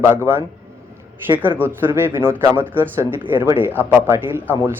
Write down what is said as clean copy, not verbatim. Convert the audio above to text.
Bagwan, Shekhar गोतसुर्वे, Vinod Kamatkar, Sandeep एरवडे, Appa Patil, Amol.